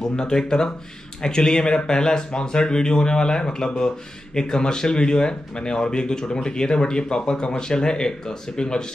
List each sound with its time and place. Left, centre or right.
0.0 s speech: left